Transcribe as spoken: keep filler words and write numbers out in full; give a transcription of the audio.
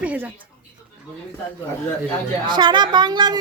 পেয়ে যাচ্ছে সারা বাংলাদেশ।